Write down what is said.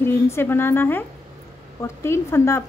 Green से बनाना है और 3 फंदा।